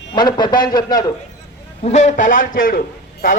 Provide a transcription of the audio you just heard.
మన పెద్ద ఆయన చెప్పినాడు, ఇంకో తలారి చేయడు.